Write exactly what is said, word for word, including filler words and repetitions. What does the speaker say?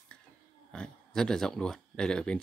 Đấy, rất là rộng luôn. Đây là ở bên.